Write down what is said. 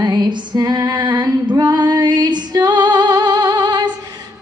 And bright stars.